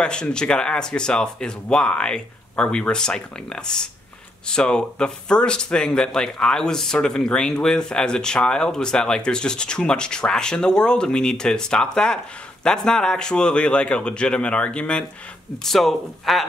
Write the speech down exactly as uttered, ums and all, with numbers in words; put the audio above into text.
Question that you gotta ask yourself is, why are we recycling this? So the first thing that like I was sort of ingrained with as a child was that like there's just too much trash in the world and we need to stop that. That's not actually like a legitimate argument. So at